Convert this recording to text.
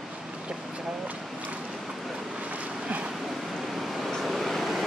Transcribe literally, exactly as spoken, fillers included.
เก็บเจ้า